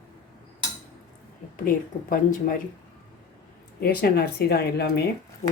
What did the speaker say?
எப்படி இருக்குது பஞ்சு மாதிரி. ரேஷன் அரிசி தான் எல்லாமே.